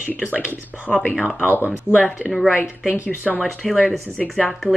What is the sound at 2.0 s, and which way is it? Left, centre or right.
Speech, centre.